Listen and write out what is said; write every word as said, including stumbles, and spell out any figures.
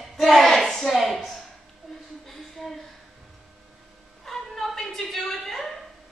Dead. Dead. Dead. I had nothing to do with him.